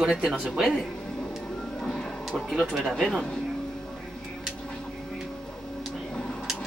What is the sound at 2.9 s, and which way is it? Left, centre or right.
Speech, centre.